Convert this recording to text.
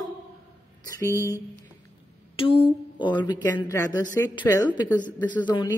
3, 2, or we can rather say 12, because this is the only